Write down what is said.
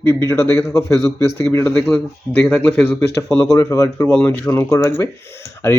ভিডিওটা দেখে থাকো, ফেসবুক পেজ থেকে ভিডিওটা দেখে থাকলে ফেসবুক পেজটা ফলো করবে, ফেভারিট করবে, all notification on করে রাখবে। আর।